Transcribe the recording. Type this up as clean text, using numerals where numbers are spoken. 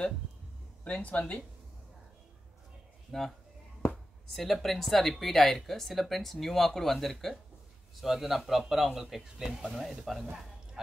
Prints வந்து நான் சில பிரிண்ட்ஸ் தான் ரிப்பீட் ஆகிருக்கு, சில பிரிண்ட்ஸ் நியூவாக கூட வந்திருக்கு. ஸோ அது நான் ப்ராப்பராக உங்களுக்கு எக்ஸ்பிளைன் பண்ணுவேன். இது பாருங்கள்.